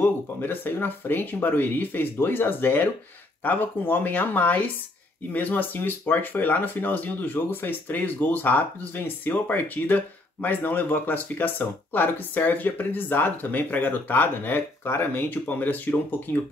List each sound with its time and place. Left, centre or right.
0.0 s speech: left